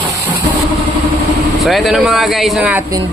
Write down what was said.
So ito na mga guys ang ating